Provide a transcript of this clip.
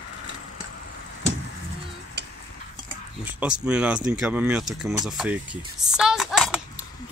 Most azt magyarázd inkább, hogy mi a tököm az a fakie.